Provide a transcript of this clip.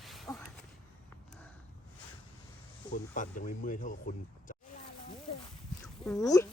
คนตัดยังไม่เมื่อยเท่ากับคน อุ้ย